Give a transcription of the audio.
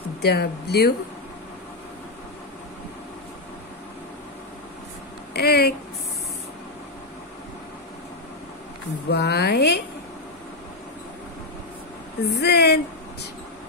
W, X, Y, Z.